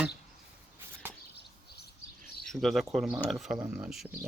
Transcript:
Şurada da korumaları falan var şöyle.